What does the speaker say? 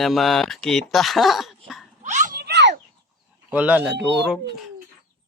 Na makita. Wala, nadurog.